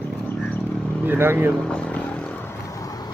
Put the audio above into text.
دینا کی ایہدا؟